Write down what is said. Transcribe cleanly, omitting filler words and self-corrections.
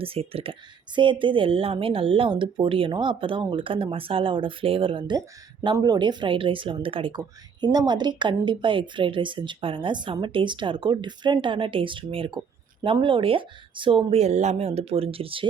சேர்த்துருக்கேன். சேர்த்து இது எல்லாமே நல்லா வந்து பொரியணும். அப்போ தான் உங்களுக்கு அந்த மசாலாவோட ஃப்ளேவர் வந்து நம்மளுடைய ஃப்ரைட் ரைஸில் வந்து கிடைக்கும். இந்த மாதிரி கண்டிப்பாக egg fried rice செஞ்சு பாருங்கள். செம்ம டேஸ்ட்டாக இருக்கும், டிஃப்ரெண்ட்டான டேஸ்ட்டுமே இருக்கும். நம்மளுடைய சோம்பு எல்லாமே வந்து பொரிஞ்சிருச்சு.